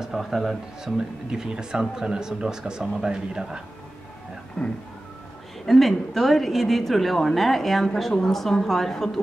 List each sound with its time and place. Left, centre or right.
0.0 s a woman's voice: centre
4.6 s speech: centre
5.7 s a woman's voice: centre